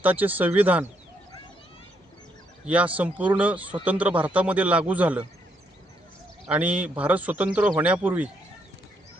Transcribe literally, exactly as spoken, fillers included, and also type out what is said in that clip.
भारताचे संविधान या संपूर्ण स्वतंत्र भारतामध्ये लागू झालं आणि भारत स्वतंत्र होण्यापूर्वी.